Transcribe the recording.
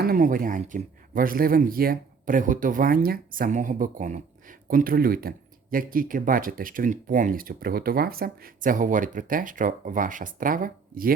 Даному варіанті важливим є приготування самого бекону. Контролюйте, як тільки бачите, що він повністю приготувався, це говорить про те, що ваша страва є.